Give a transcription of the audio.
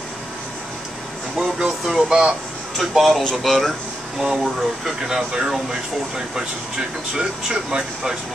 And we'll go through about 2 bottles of butter while we're cooking out there on these 14 pieces of chicken, so it should make it taste a